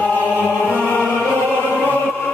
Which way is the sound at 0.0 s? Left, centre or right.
Left.